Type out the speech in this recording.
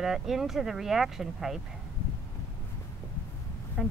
Into the reaction pipe.